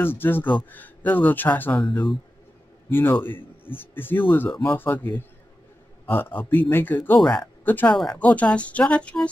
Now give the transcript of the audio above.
Just go try something new. You know, if you was a motherfucking a beat maker, go rap. Go try rap. Go try.